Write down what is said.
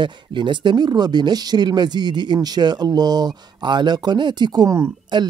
لنستمر بنشر المزيد إن شاء الله على قناتكم.